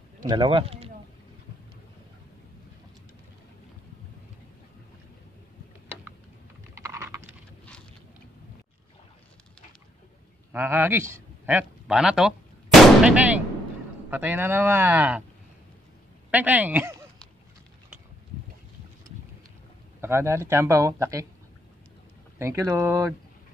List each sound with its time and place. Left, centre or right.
0.2 s speech: centre
6.7 s typing: centre
10.5 s speech: centre
16.3 s speech: centre
20.0 s speech: centre
22.4 s speech: centre